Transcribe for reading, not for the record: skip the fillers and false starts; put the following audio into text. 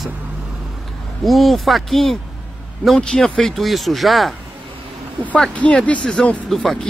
O Fachin não tinha feito isso já? O Fachin, a decisão do Fachin.